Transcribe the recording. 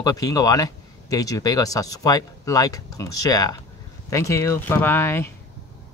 個片嘅話呢，記住俾個 subscribe、like 同 share。Thank you，拜拜。